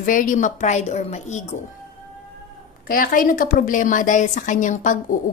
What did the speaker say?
Very ma-pride or ma-ego. Kaya kayo nagka-problema dahil sa kanyang pag-uugali.